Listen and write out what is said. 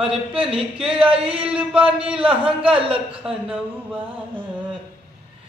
अरे पेन्ही के आइल बानी लहंगा लखनऊआ।